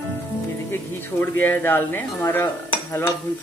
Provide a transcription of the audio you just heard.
ये देखिए घी छोड़ दिया है दाल ने, हमारा हलवा भुन।